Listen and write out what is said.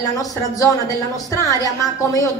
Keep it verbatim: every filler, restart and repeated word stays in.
Nostra zona, della nostra area, ma come io ho